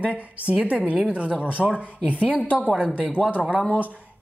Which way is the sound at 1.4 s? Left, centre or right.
Right.